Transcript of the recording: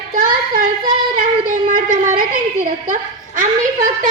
सळसळ राहू दे मर्द मराठ्यांचे रक्त. आम्ही फक्त.